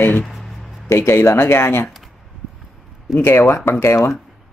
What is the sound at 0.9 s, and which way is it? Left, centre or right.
Speech, left.